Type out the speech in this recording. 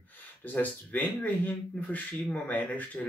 Das heißt, wenn wir hinten verschieben um eine Stelle,